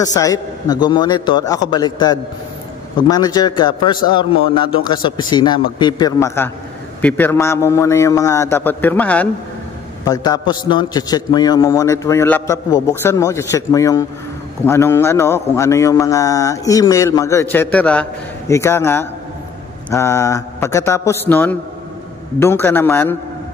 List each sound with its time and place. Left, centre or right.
0.0 s a man's voice: centre